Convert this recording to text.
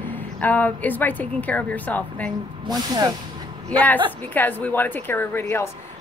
Is by taking care of yourself. And then once you take, yes, because we want to take care of everybody else.